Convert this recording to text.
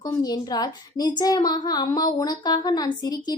என்றால் நிச்சயமாக அம்மா உனக்காக நான் சிரிக்கிறேன்.